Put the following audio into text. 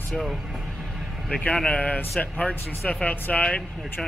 So they kind of set parts and stuff outside. They're trying